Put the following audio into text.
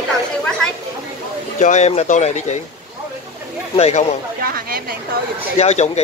Cho em là tô này đi chị. Cái này không à? Cho thằng em này tô giùm chị. Giao trụng.